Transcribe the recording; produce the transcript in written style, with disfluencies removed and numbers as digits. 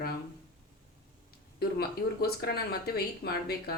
ಇವ್ರಿಗೋಸ್ಕರ ನಾನು ಮತ್ತೆ ವೆಯ್ಟ್ ಮಾಡಬೇಕಾ?